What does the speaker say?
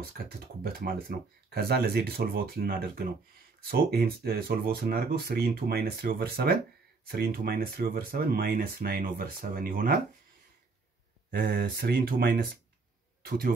ከተትኩበት ማለት ነው። ከዛ ለ z solve out ልናደርግ ነው። So ይህን solve out ስናደርገው 3 into minus 3 over 7፣ 3 into minus 3 over 7 minus 9 over 7 ይሆናል። 3 into minus 2 t.